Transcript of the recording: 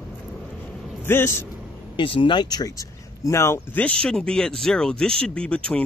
This is nitrates. Now, this shouldn't be at 0. This should be between